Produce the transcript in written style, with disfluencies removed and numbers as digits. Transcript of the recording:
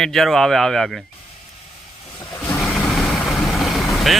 જ્યારે આવે આવે આગળ.